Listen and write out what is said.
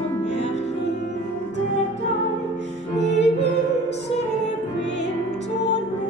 Er helt af dig i isende vinter.